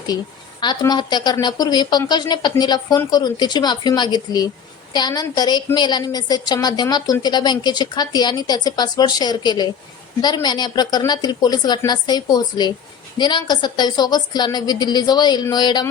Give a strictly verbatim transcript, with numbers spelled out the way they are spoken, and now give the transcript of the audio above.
आत्महत्या करण्यापूर्वी पंकजने पत्नीला फोन करून तिची माफी मागितली. त्यानंतर एक मेल आणि मेसेजच्या माध्यमातून तिला बँकेची खाती आणि त्याचे पासवर्ड शेअर केले. दरम्यान या प्रकरणातील पोलीस घटनास्थळी पोहोचले. दिनांक सत्तावीस ऑगस्टला नवी दिल्लीजवळील नोएडा.